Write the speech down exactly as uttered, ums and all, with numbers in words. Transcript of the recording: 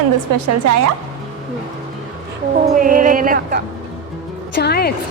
എന്ത് സ്പെഷ്യൽ ചായ? ഏലക്ക ചായ.